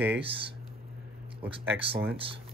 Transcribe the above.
Case looks excellent.